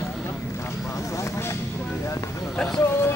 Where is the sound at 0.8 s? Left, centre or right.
Left.